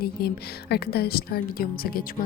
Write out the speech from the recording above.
Arkadaşlar, videomuza geçmeden